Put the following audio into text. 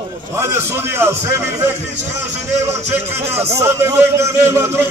Ajde sudija, Semir Bekrić kaže nema čekanja, sada Begda nema druga.